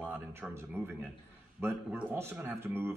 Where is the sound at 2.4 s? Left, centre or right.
Right.